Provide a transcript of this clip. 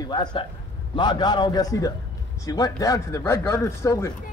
Last night. Ma got all gussied up. She went down to the Red Garter Saloon.